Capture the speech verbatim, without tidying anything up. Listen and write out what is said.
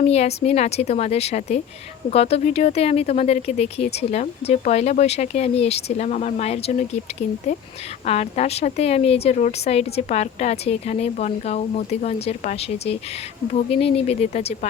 আমি ইয়াসমিন আছি তোমাদের সাথে। গত ভিডিওতে আমি তোমাদেরকে দেখিয়েছিলাম যে পয়লা বৈশাখে আমি এসেছিলাম আমার মায়ের জন্য গিফট কিনতে। আর তার সাথে আমি এই যে রোড সাইড যে পার্কটা আছে এখানে বনগাঁও মতিগঞ্জের পাশে যে ভগিনী নিবেদিতা যে।